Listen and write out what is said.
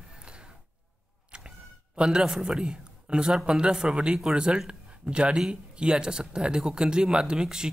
15 फरवरी अनुसार 15 फरवरी को रिजल्ट जारी किया जा सकता है। देखो, केंद्रीय माध्यमिक।